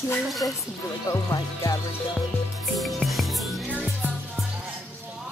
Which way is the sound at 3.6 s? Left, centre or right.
Centre.